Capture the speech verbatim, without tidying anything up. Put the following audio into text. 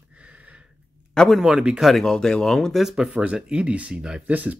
I wouldn't want to be cutting all day long with this, but for as an E D C knife, this is